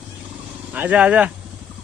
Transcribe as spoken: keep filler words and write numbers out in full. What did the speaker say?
आजा आजा।